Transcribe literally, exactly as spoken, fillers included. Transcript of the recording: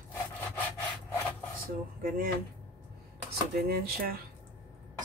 So, ganyan. So, ganyan siya.